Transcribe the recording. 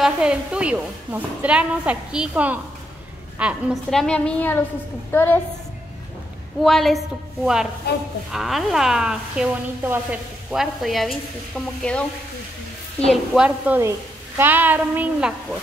Va a ser el tuyo. Mostranos aquí mostrame a mí, a los suscriptores, cuál es tu cuarto. Este. ¡Hala! ¡Qué bonito va a ser tu cuarto! Ya viste cómo quedó. Y el cuarto de Carmen, la